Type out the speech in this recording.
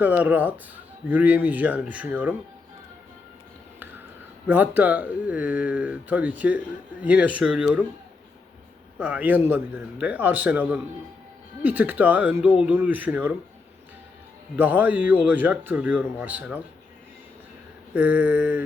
Kadar rahat yürüyemeyeceğini düşünüyorum. Ve hatta tabii ki yine söylüyorum, yanılabilirim de, Arsenal'ın bir tık daha önde olduğunu düşünüyorum. Daha iyi olacaktır diyorum Arsenal.